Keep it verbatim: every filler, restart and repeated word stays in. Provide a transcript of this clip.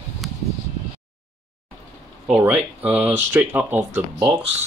Alright, uh, straight out of the box.